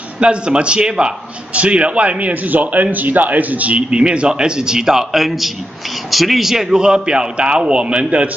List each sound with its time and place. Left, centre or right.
0.2 s a man's voice: right
1.5 s a man's voice: right
3.9 s a man's voice: right